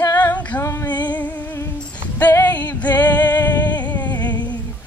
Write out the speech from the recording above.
Time coming, baby.